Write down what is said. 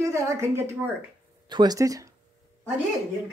Do that, I couldn't get to work. Twist it. I did. It didn't.